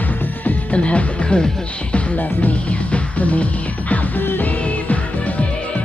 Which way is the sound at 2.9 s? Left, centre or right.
Left.